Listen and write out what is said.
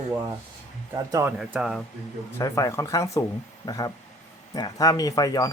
ตัว การ์ดจอเนี่ยจะใช้ไฟค่อนข้างสูงนะครับ เนี่ยถ้ามีไฟย้อน